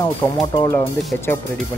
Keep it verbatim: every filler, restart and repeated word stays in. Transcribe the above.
டொமேட்டோவில் வந்து ketchup ready பண்ணி.